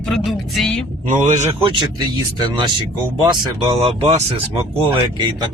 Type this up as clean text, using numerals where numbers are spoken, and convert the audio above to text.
Продукції. Ну ви же хочете їсти наші ковбаси, балабаси, смаколики і так.